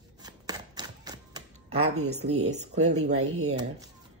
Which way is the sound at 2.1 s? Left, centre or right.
Right.